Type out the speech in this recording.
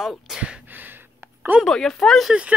Goomba, your voice is